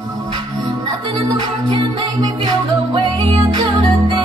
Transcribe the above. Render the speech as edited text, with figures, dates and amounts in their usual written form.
Nothing in the world can make me feel the way you do the.